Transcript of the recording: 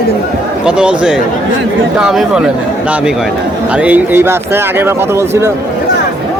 কত বলছে? দামই বলেন। দামই কয় না। আর এই বাচ্চা আগের বার কত বলছিল?